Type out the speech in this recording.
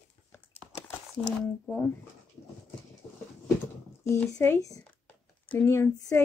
5 y 6. Venían 6.